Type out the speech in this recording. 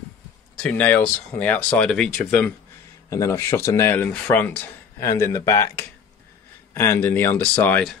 Two nails on the outside of each of them, and then I've shot a nail in the front and in the back and in the underside.